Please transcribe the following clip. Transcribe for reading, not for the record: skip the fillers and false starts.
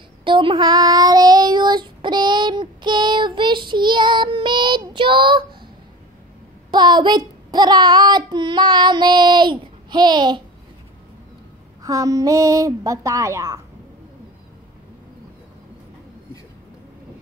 तुम्हारे उस प्रेम के विषय में जो पवित्र आत्मा में है, हमें बताया।